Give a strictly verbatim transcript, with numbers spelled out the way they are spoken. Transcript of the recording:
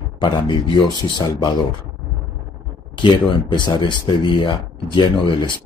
para mi Dios y Salvador. Quiero empezar este día lleno del Espíritu.